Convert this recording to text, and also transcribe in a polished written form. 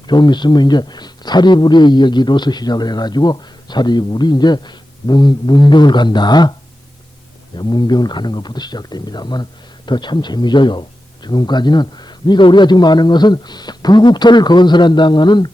좀 있으면 이제 사리불의 이야기로서 시작을 해가지고 사리불이 이제 문병을 간다. 문병을 가는 것부터 시작됩니다만 더 참 재미져요. 지금까지는. 그러니까 우리가 지금 아는 것은 불국토를 건설한다는 것은.